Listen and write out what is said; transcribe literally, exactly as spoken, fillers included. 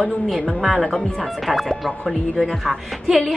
นุ่มเนียนมากๆ แล้วก็มีสารสกัดจากบรอกโคลีด้วยนะคะ ที่เอลลี่